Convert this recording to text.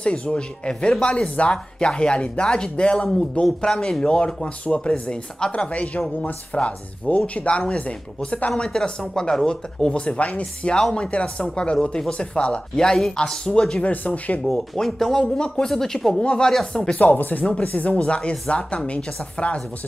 Vocês hoje é verbalizar que a realidade dela mudou para melhor com a sua presença, através de algumas frases. Vou te dar um exemplo. Você está numa interação com a garota, ou você vai iniciar uma interação com a garota e você fala: "E aí, a sua diversão chegou." Ou então alguma coisa do tipo, alguma variação. Pessoal, vocês não precisam usar exatamente essa frase, vocês